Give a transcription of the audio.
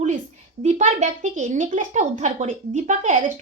Police দীপার bag থেকে নেকলেসটা উদ্ধার করে দীপাকে অ্যারেস্ট।